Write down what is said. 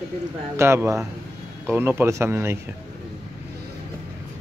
का बा, कौनो परेशानी नहीं है।